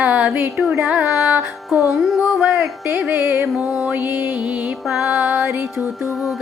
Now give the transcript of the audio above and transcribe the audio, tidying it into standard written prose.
విటుడా కొంగువట్టెవేమోయి ఈ పారి చుతువుగా.